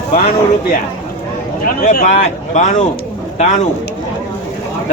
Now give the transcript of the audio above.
92 રૂપિયા. એ ભાઈ, 92, 93.